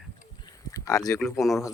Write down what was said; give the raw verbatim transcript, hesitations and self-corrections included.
আর যেগুলো পনেরো হাজার।